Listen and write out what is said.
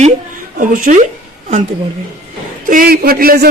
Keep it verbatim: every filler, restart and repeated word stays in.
অবশ্যই আনতে পারবে। তো এই ফার্টিলাইজার।